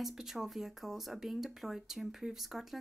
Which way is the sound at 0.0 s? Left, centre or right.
Centre.